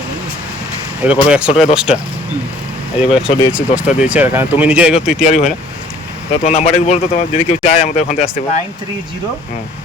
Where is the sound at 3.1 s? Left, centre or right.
Centre.